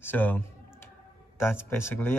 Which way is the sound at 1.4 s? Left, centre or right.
Centre.